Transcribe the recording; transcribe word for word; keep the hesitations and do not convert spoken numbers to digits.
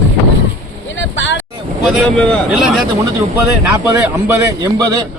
முப்பது எல்லாம் சேர்த்து முன்னூத்தி முப்பது, நாற்பது, ஐம்பது, எண்பது.